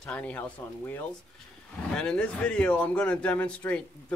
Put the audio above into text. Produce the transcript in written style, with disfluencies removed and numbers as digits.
Tiny House on Wheels. And in this video, I'm going to demonstrate the